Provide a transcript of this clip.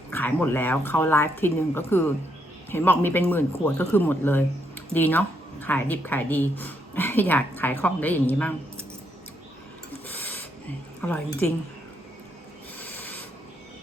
ขายหมดแล้วเขาไลฟ์ทีหนึ่งก็คือ เห็นบอกมีเป็นหมื่นขวดก็คือหมดเลย ดีเนาะขายดิบขายดี อยากขายของได้อย่างนี้มั่ง อร่อยจริงๆ